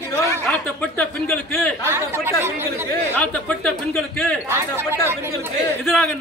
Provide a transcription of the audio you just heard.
தாழ்த்தப்பட்ட பெண்களுக்கு, தாழ்த்தப்பட்ட பெண்களுக்கு எதிராக.